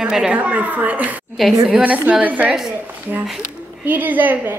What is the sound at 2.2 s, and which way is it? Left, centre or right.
Speech, right.